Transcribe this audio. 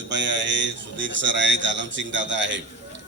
भाई आहे, सुधीर सर आहे, जालमसिंग दादा आहे.